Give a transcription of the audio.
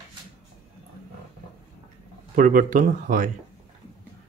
পরিবর্তন হয়।